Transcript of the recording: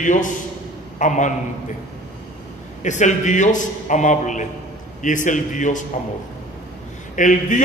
Dios amante, es el Dios amable y es el Dios amor. El Dios